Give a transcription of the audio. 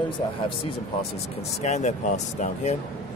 Those that have season passes can scan their passes down here.